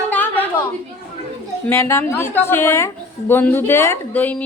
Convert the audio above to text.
Madam দিচ্ছে বন্ধুদের দই।